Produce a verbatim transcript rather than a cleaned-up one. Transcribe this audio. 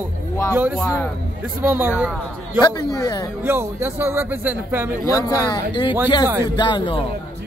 Yo, this is this is one of my yo, Happy New Year. Yo, that's how I represent the family. One time, one In case time. you don't know.